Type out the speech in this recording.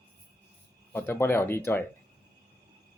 เอาแต่บ่แล้วดีจ้อย